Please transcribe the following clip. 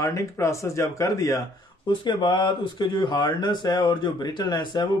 hardening process जब कर दिया उसके बाद उसके जो हार्डनेस है और जो ब्रिटलनेस है वो